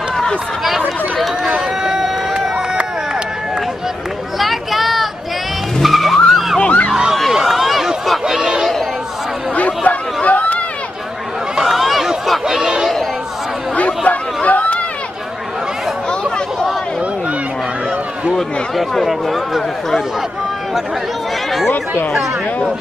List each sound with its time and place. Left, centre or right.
1.8 s run: centre
2.5 s run: right
4.4 s a sound: centre
5.8 s vehicle: centre
6.6 s a sound: left
7.3 s run: centre
8.1 s chatter: centre
9.6 s chatter: left
11.6 s a sound: centre
13.7 s chatter: left
19.0 s speech: centre
21.5 s speech: centre